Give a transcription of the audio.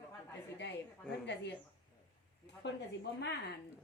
ก็สิได้ เพิ่นก็สิบ่มา